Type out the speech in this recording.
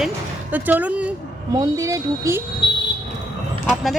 তো চলুন মন্দিরে ঢুকি, আপনাদের।